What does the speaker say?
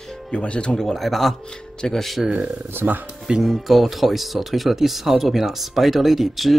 有本事冲着我来吧啊！这个是什么？Bingo Toys 所推出的第4号作品了，《Spider Lady》蜘。